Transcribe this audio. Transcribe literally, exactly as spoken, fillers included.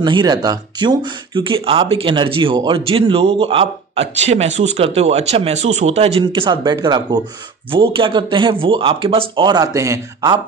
नहीं रहता। क्यों? क्योंकि आप एक एनर्जी हो और जिन लोगों को आप अच्छे महसूस करते हो, अच्छा महसूस होता है जिनके साथ बैठकर आपको, वो क्या करते हैं, वो आपके पास और आते हैं। आप।